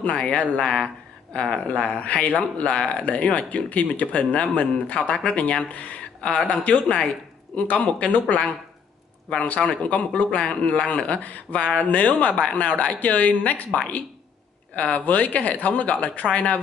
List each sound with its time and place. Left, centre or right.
0.0 s speech: left
3.1 s speech: left
6.4 s speech: left
9.4 s speech: left
14.8 s speech: left